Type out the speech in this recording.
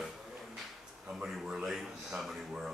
How many were late and how many were